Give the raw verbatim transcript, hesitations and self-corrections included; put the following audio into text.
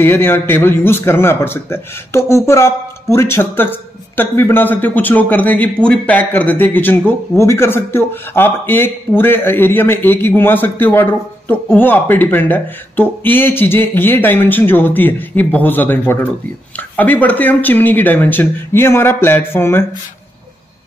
Chair या table use करना पड़ सकता है। तो ऊपर आप पूरी छत तक तक भी बना सकते हो। कुछ लोग करते हैं कि पूरी पैक कर देते हैं किचन को, वो भी कर सकते हो। आप एक पूरे एरिया में एक ही घुमा सकते हो वार्डरोब, तो वो आप पे डिपेंड है। तो ये चीजें, ये डायमेंशन जो होती है ये बहुत ज्यादा इंपॉर्टेंट होती है। अभी बढ़ते हैं हम चिमनी की डायमेंशन। ये हमारा प्लेटफॉर्म है।